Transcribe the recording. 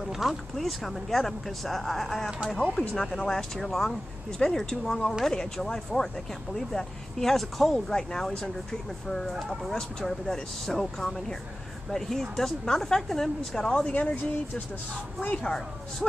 Little hunk, please come and get him, because I hope he's not going to last here long. He's been here too long already at July 4th. I can't believe that. He has a cold right now. He's under treatment for upper respiratory, but that is so common here. But he doesn't, not affecting him. He's got all the energy, just a sweetheart.